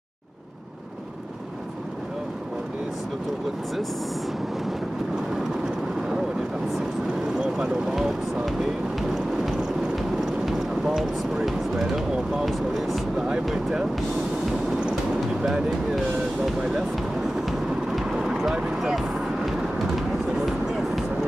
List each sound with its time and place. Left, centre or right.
7.3 s speech: centre
9.1 s a sound: centre
11.4 s speech: centre
14.7 s train: centre
15.4 s speech: centre
17.5 s vehicle: centre